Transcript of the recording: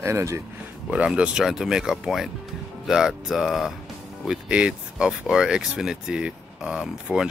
Energy, but I'm just trying to make a point that with 8 of our Exfinity 400